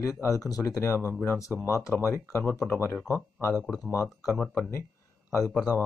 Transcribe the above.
அதுக்குன்னு சொல்லி தனியாக பினான்ஸுக்கு மாற்றுற மாதிரி கன்வெர்ட் பண்ணுற மாதிரி இருக்கும். அதை கொடுத்து கன்வெர்ட் பண்ணி அதுக்கப்புறம் தான்.